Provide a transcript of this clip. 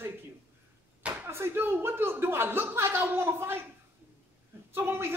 Take you. I say, dude, what do I look like I want to fight? So when we